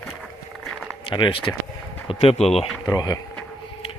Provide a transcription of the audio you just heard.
Нарешті потеплило трохи.